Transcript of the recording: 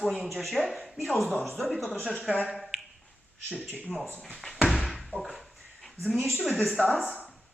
Zasłonięcia się. Michał zdąży. Zrobię to troszeczkę szybciej i mocniej. Ok. Zmniejszymy dystans.